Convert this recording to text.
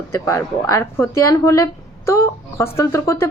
করতে পারবো, আর খতিয়ান হলে তো হস্তান্তর করতে।